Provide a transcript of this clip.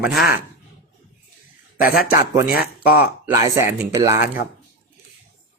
2,500แต่ถ้าจัดตัวเนี้ยก็หลายแสนถึงเป็นล้านครับ